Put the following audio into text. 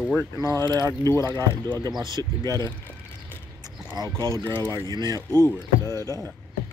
Work and all that. I can do what I got to do. I get my shit together. I'll call a girl like, you man, Uber, da da.